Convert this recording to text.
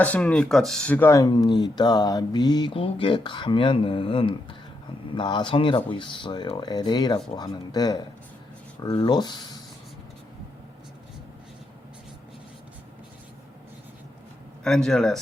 안녕하십니까, 지가입니다. 미국에 가면은 나성이라고 있어요. LA라고 하는데 로스 앤젤레스.